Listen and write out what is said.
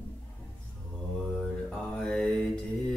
Thought I did.